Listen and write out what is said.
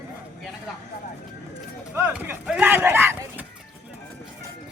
எனக்கு தான்.